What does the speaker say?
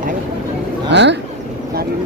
হ্যাঁ।